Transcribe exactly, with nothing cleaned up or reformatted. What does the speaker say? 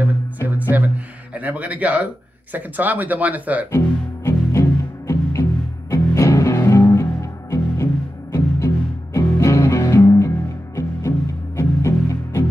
Seven, seven, seven. And then we're gonna go second time with the minor third.